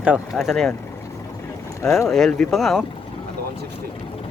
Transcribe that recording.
Ito, asa na yun? Oh, LB pa nga oh. Ito 160.